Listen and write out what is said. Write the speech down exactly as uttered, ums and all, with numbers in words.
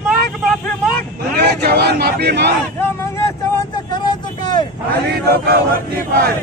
माग, माफी माग. मंगेश चव्हाण, माफी माग. या मंगेश चव्हाणचं करायचं काय? खाली डोकं, वरती पाय.